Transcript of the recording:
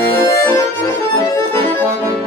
(no speech)